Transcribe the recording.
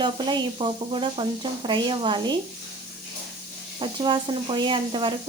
లోపల ఈ పోపు కూడా కొంచెం ఫ్రై అవ్వాలి. పచ్చివాసన పోయేంత వరకు.